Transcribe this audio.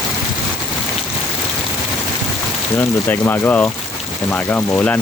Yun, doon tayo gumagawa oh. Doon tayo gumagawa, umuulan.